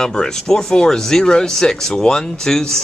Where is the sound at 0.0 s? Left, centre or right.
Centre.